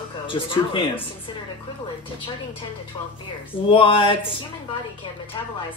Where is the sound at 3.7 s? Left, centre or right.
Centre.